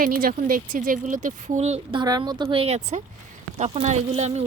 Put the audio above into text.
যখন দেখছি যে এগুলোতে ফুল ধরার মতো হয়ে গেছে, তখন আর এগুলো আমি।